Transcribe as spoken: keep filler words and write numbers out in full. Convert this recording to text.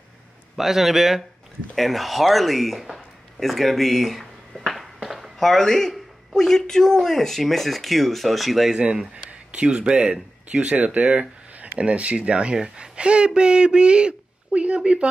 Bye, Sunny Bear. And Harley is gonna be... Harley, what you doing? She misses Q, so she lays in Q's bed. Q's head up there, and then she's down here. Hey, baby, what you gonna be?